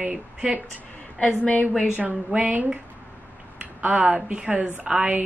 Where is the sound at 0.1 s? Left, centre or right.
Centre.